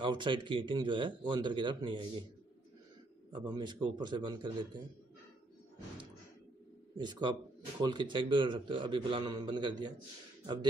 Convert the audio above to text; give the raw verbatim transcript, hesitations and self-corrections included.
Outside की heating जो है वो अंदर की तरफ नहीं आएगी। अब हम इसको ऊपर से बंद कर देते हैं। इसको आप खोल के चेक भी कर सकते हो। अभी फिलहाल हमने बंद कर दिया। अब।